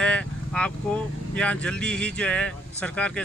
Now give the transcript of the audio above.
है आपको यहाँ जल्दी ही जो है सरकार के।